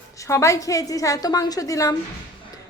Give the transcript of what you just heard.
সবাই খেয়েছিস, এত মাংস দিলাম।